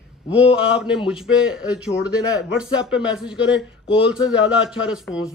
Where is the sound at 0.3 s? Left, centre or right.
Centre.